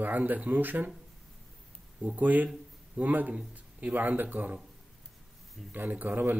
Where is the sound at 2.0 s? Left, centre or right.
Right.